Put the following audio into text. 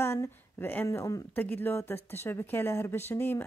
ואם תגיד לו תשב בכלא הרבה שנים.